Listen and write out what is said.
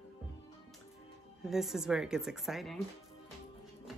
This is where it gets exciting.